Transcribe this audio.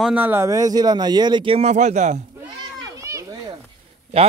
La Bessie, la Nayeli, ¿quién más falta? Ya.